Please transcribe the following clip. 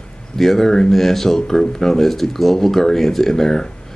The other international group known as the Global Guardians in their